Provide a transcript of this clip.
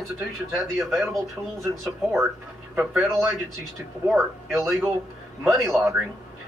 Institutions have the available tools and support from federal agencies to thwart illegal money laundering.